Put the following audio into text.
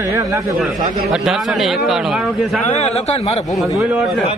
1891. લખાણ મારે પૂરું. બોલો એટલે.